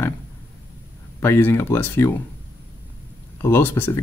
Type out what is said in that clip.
By using up less fuel. A low specific